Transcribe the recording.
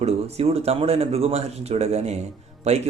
ఇప్పుడు శివుడు తమ్ముడైన భృగు మహర్షిని చూడగానే పైకి